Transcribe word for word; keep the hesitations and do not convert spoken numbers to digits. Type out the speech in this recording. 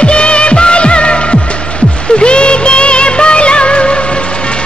भीगे बलम।